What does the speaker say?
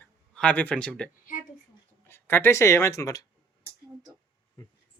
Happy friendship day. Happy. కట్టేసే, ఏమవుతుంది but. వద్దు.